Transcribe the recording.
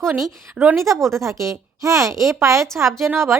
তখনই রনিতা বলতে থাকে, হ্যাঁ, এ পায়ের ছাপ যেন আবার।